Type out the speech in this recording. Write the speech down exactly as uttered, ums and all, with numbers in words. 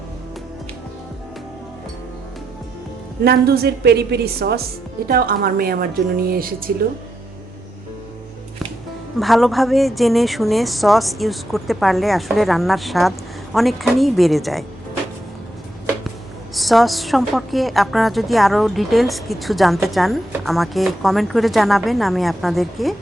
নান্দুজের peri peri sauce, এটাও আমার মেয়ে আমার জন্য নিয়ে এসেছিল। ভালোভাবে জেনে শুনে সস ইউজ করতে পারলে আসলে রান্নার স্বাদ অনেকখানি বেড়ে যায়। সস সম্পর্কে আপনারা যদি আরও ডিটেলস কিছু জানতে চান, আমাকে কমেন্ট করে জানাবেন, আমি আপনাদেরকে।